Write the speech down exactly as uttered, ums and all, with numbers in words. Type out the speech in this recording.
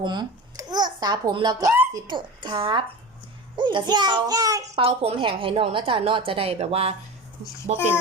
ผม สระผมแล้วก็สิครับ ก็สิเป่าเป่าผมแห้งให้น้องนะจ๊ะเนาะจะได้แบบว่า บ่เป็น